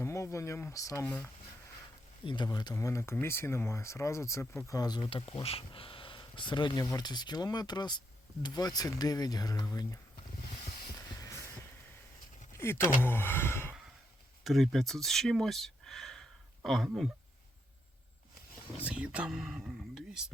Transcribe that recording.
Замовленням саме. І давайте, у мене комісії немає. Зразу це показую також. Середня вартість кілометра 29 гривень. І того 3500 з чимось. А, ну. Скільки там 200.